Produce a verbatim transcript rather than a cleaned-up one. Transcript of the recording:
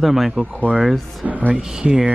Another Michael Kors right here.